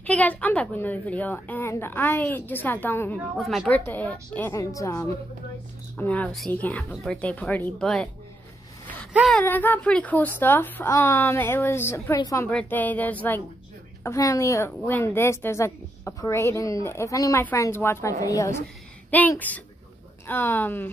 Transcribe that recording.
Hey guys, I'm back with another video, and I just got done with my birthday, and, I mean, obviously you can't have a birthday party, but I got pretty cool stuff. It was a pretty fun birthday. There's, like, apparently when there's, like, a parade, and if any of my friends watch my videos, thanks.